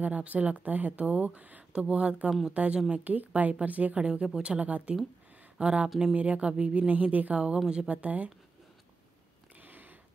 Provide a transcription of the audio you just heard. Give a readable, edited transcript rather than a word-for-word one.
अगर आपसे लगता है तो बहुत कम होता है जो मैं कि वाइपर से खड़े होकर पोछा लगाती हूँ। और आपने मेरा कभी भी नहीं देखा होगा, मुझे पता है।